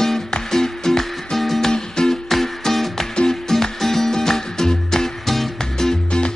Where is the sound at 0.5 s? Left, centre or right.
Centre.